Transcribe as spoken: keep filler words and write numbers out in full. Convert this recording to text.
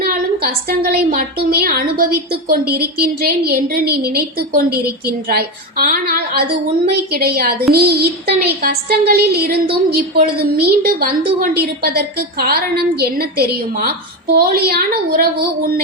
என்னாலும் கஷ்டங்களை மட்டுமே அனுபவித்துக் கொண்டிருக்கின்றேன் என்று நீ நினைத்து கொண்டிருக்கின்றாய். ஆனால் அது உண்மை கிடையாது. நீ இத்தனை கஷ்டங்களில் இருந்தும் இப்பொழுது மீண்டு வந்து கொண்டிருப்பதற்கு காரணம் என்ன தெரியுமா? போலியான உறவு உன்னை.